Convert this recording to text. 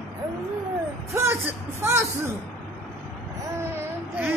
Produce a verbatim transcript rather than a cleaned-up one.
Fusu, fusu.